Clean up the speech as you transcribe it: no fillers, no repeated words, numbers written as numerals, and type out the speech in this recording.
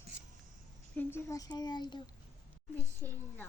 ভেন্ডি কষাই আলু। বিসমিল্লাহ।